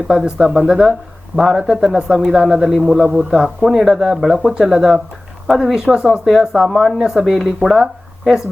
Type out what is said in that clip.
ಪ್ರತಿಪಾದಿಸ್ತಾ ಬಂದದ. ಭಾರತ ತನ್ನ ಸಂವಿಧಾನದಲ್ಲಿ ಮೂಲಭೂತ ಹಕ್ಕು ನೀಡದ, ಬೆಳಕು ಚೆಲ್ಲದ. ಅದು ವಿಶ್ವಸಂಸ್ಥೆಯ ಸಾಮಾನ್ಯ ಸಭೆಯಲ್ಲಿ ಕೂಡ. ಎಸ್.